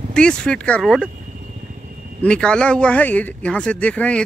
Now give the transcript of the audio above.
30 feet का road निकाला हुआ है। ये यहाँ से देख रहे हैं, ये।